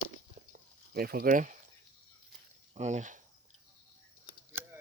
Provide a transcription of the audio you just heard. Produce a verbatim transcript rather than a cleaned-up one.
এই পুকুরে অনেক।